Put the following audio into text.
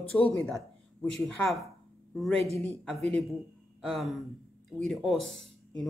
Told me that we should have readily available with us.